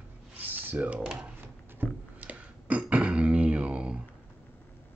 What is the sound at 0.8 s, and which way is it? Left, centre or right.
Speech, right.